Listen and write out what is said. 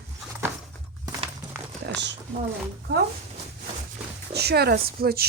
Теж маленька. Через плече.